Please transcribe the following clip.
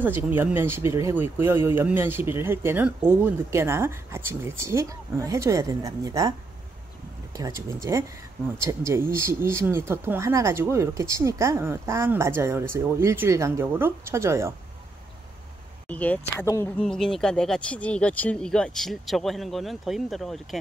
그래서 지금 엽면 시비를 하고 있고요. 요 엽면 시비를 할 때는 오후 늦게나 아침 일찍 해줘야 된답니다. 이렇게 해가지고 이제 20리터 통 하나 가지고 이렇게 치니까 딱 맞아요. 그래서 요거 일주일 간격으로 쳐줘요. 이게 자동 분무기니까 내가 치지, 이거 저거 하는 거는 더 힘들어. 이렇게.